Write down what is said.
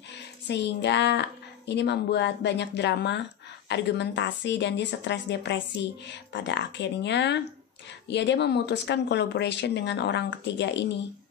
Sehingga ini membuat banyak drama, argumentasi, dan dia stres depresi. Pada akhirnya ya dia memutuskan collaboration dengan orang ketiga ini.